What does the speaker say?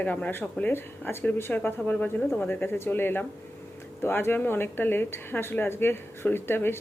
আমরা সকলের আজকের বিষয়ে কথা বলবার জন্য তোমাদের কাছে চলে এলাম। তো আজও আমি অনেকটা লেট, আসলে আজকে শরীরটা বেশ।